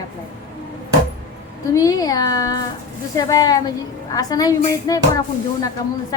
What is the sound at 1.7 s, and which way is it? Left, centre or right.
A woman's voice, centre.